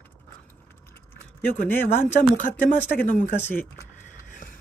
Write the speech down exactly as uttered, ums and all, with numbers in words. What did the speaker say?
よくね、ワンちゃんも飼ってましたけど、昔。